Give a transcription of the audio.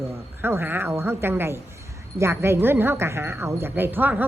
ดอก เฮาหาเอา เฮาจั่งได้ อยากได้เงินเฮาก็หาเอา อยากได้ทองเฮา